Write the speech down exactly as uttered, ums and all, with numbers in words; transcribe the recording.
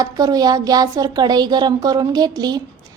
करूया. गॅसवर कढई गरम करून घेतली.